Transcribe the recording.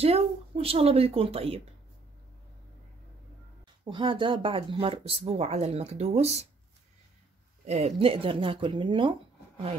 جو، وإن شاء الله بيكون طيب. وهذا بعد ما مر أسبوع على المكدوس بنقدر ناكل منه. هاي.